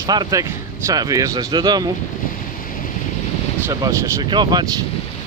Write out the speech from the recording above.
Czwartek, trzeba wyjeżdżać do domu. Trzeba się szykować.